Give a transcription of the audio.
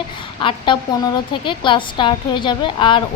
8:15 থেকে class start হয়ে যাবে। আর